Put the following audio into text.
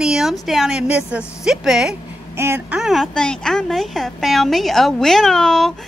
M's down in Mississippi, and I think I may have found me a winner.